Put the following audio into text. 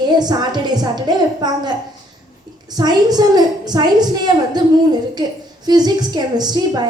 Saturday Saturday வைப்பாங்க. சயின்ஸ்லேயே வந்து மூணு இருக்குது: ஃபிசிக்ஸ், கெமிஸ்ட்ரி,